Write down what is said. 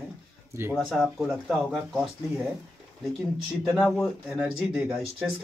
थोड़ा सा आपको लगता होगा कॉस्टली है, लेकिन जितना वो एनर्जी देगा, स्ट्रेस।